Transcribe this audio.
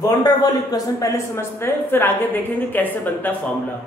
Van der Waals equation पहले समझते हैं, फिर आगे देखेंगे कैसे बनता है फॉर्मूला।